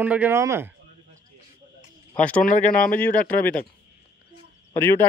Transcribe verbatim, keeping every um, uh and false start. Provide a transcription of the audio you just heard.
Owner के नाम है, फर्स्ट ओनर के नाम है जी you tractor अभी तक। और यू.